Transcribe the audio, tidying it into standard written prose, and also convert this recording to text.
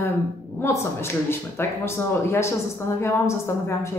Mocno myśleliśmy, tak? Mocno ja się zastanawiałam się,